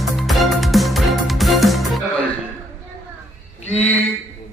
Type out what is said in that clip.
पाहिजे की.